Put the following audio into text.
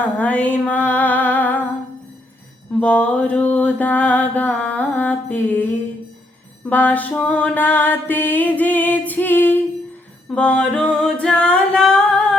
মা। বড় দাগা পেয়ে বাসনা তেজেছি, বড় জ্বালা।